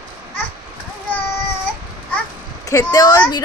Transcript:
খেতে ওর।